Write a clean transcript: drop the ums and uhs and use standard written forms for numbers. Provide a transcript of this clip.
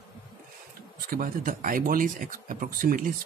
उसके बाद the eyeball is approximately.